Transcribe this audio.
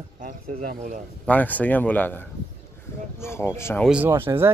Bank qilsangiz ham bo'ladi. Bank qilsak ham bo'ladi. Xo'p, shuna o'zingizni mashinangiz.